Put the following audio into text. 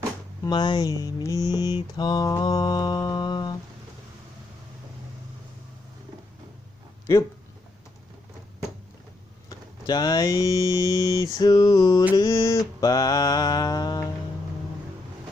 ไม่มีท้อ กึบ ใจสู้หรือเปล่า